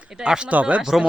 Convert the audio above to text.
আসতে হবে ভ্রমণ।